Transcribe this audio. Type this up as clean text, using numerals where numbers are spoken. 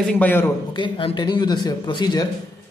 By your own. Okay, I am telling you this procedure.